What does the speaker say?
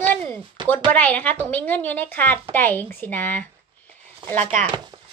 เงินกดบ่ได้นะคะต้องมีเงินอยู่ใน card ได้จังซี่นะ แล้วก็